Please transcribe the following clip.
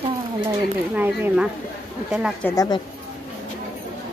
ꯂꯩꯔꯝꯃꯦ ꯏꯃꯥ ꯏꯕꯦꯝꯃ, ꯑꯝꯇ ꯂꯥꯛꯆꯗꯕ꯫